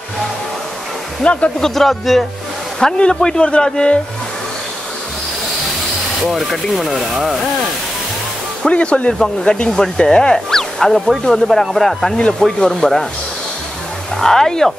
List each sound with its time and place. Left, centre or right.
1.2 s speech: left
1.6 s speech: centre
2.8 s a man's voice: centre
6.2 s speech: centre
8.6 s a man's voice: left
10.5 s speech: centre
14.2 s speech: centre